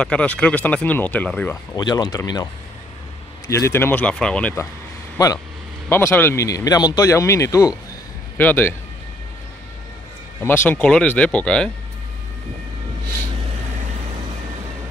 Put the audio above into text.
Caras, creo que están haciendo un hotel arriba, o ya lo han terminado. Y allí tenemos la fragoneta. Bueno, vamos a ver el Mini. Mira, Montoya, un Mini, tú. Fíjate. Además son colores de época, ¿eh?